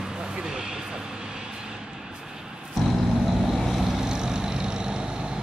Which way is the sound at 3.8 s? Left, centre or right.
Centre.